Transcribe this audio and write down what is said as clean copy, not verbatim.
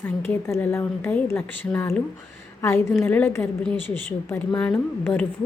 సంకేతాలు ఎలా ఉంటాయి? లక్షణాలు. 5 నెలల గర్భిణీ శిశువు పరిమాణం, బరువు.